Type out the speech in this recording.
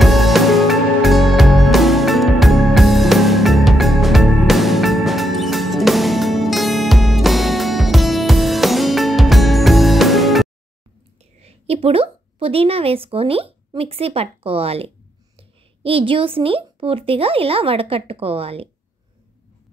ఇప్పుడు పుదీనా వేసుకొని మిక్సీ పట్టుకోవాలి. ఈ జ్యూస్ని పూర్తిగా ఇలా వడకట్టుకోవాలి.